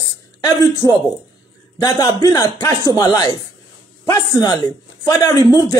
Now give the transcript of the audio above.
Every trouble that have been attached to my life, personally, Father, remove them.